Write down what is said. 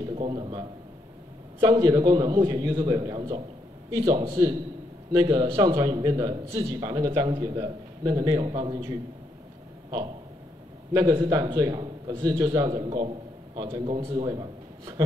的功能吗？章节的功能目前 YouTube 有两种，一种是那个上传影片的人自己把那个章节的那个内容放进去，好，那个是当然最好，可是就是要人工，哦，人工智慧嘛。